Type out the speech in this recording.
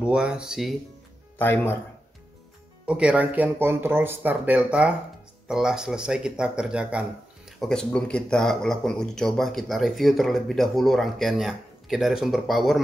2 si timer. Oke, rangkaian kontrol star delta telah selesai kita kerjakan. Oke, sebelum kita lakukan uji coba, kita review terlebih dahulu rangkaiannya. Oke, dari sumber power.